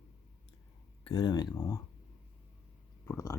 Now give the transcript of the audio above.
Göremedim ama. Buralar.